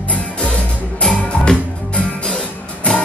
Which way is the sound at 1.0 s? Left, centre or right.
Centre.